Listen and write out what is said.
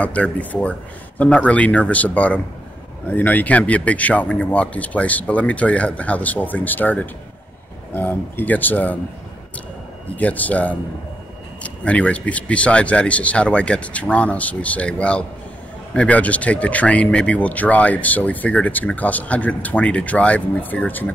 Out there before. I'm not really nervous about him. You can't be a big shot when you walk these places, but let me tell you how this whole thing started. He gets, anyways, besides that, he says, how do I get to Toronto? So we say, well, maybe I'll just take the train. Maybe we'll drive. So we figured it's going to cost 120 to drive, and we figured it's going to